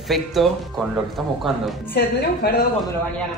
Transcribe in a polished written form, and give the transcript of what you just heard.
Perfecto con lo que estamos buscando. Se lo tendríamos que haber dado cuando lo bañáramos.